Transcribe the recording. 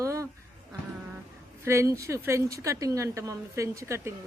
French cutting అంట mummy, French cutting.